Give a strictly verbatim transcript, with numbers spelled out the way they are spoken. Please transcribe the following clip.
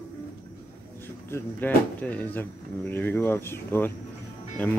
So that is a review of store.